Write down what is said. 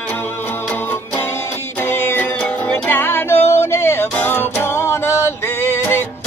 Me there, and I don't ever wanna let it.